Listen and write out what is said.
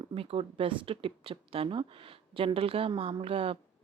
మీకు best tip చెప్తాను. జనరల్గా మామూలుగా.